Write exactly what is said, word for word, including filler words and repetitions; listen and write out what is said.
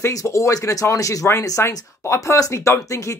Defeats were always going to tarnish his reign at Saints, but I personally don't think he'd